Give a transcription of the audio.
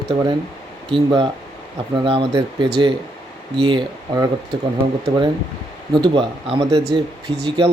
করতে পারেন, কিংবা আপনারা আমাদের পেজে গিয়ে অর্ডার করতে কনফার্ম করতে পারেন, নতুবা আমাদের যে ফিজিক্যাল।